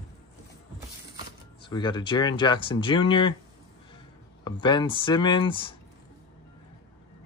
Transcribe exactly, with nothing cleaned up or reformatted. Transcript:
So we got a Jaren Jackson Junior, a Ben Simmons,